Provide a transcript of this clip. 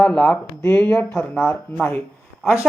लाख देय ठरणार नाही. अशा.